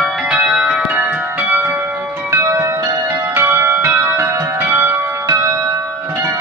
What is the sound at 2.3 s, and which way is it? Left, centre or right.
Bell, right.